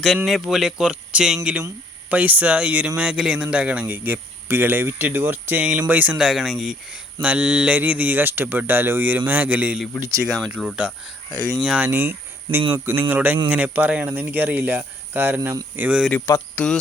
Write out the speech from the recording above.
എന്നെ പോലെ കുറച്ചെങ്കിലും പൈസ ഈ ഒരു മേഖലയിൽ നിന്ന് ഉണ്ടാക്കണമെങ്കിൽ, ഗപ്പികളെ വിറ്റിട്ട് കുറച്ചെങ്കിലും പൈസ ഉണ്ടാക്കണമെങ്കിൽ നല്ല രീതിയിൽ കഷ്ടപ്പെട്ടാലോ ഈ ഒരു മേഖലയിൽ പിടിച്ചു നിൽക്കാൻ പറ്റുള്ളൂ കേട്ടോ. അത് ഞാൻ നിങ്ങളോട് എങ്ങനെ പറയണമെന്ന് എനിക്കറിയില്ല. കാരണം ഒരു 10